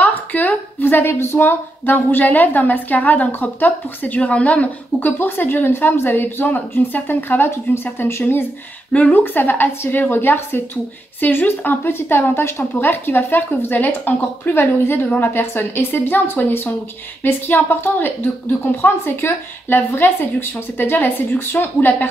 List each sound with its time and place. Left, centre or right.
0.0 s a woman's voice: left
8.9 s speech: left
9.2 s a woman's voice: left